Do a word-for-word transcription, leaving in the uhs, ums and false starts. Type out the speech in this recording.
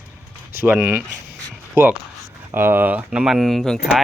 ส่วน พวก เอ่อน้ำมันเฟืองท้าย